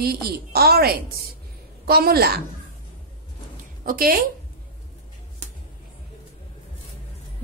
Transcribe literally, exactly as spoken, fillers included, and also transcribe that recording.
E, orange, Kamala. Okay.